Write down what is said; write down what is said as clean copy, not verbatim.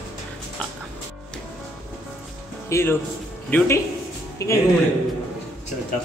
ये low duty ठीक है घूमने।